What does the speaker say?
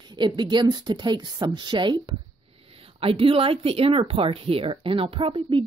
It begins to take some shape. I do like the inner part here, and I'll probably be